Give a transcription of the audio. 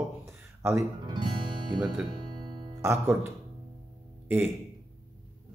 Ali imate akord E.